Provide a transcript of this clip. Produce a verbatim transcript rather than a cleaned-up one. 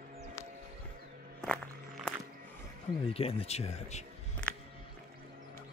And there you get in the church.